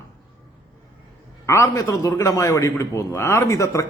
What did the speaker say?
Army എത്ര ദുർഘടമായ വഴി കൂടി പോകുന്നത്. ആർമി ഇതത്ര